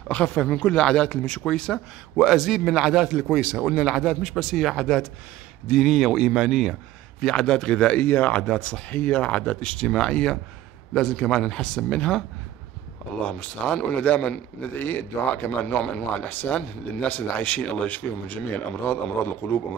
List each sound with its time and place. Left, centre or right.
0.1 s speech: left
2.1 s a man's voice: centre
7.2 s speech: centre
8.0 s speech: left
8.4 s speech: centre
13.2 s speech: left
14.8 s speech: left
15.8 s speech: centre
16.3 s speech: left